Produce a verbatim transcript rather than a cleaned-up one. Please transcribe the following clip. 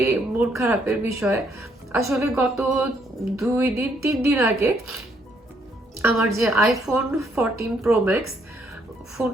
মন খারাপের বিষয়। আসলে গত দুই দিন তিন দিন আগে আমার যে iPhone fourteen pro max phone.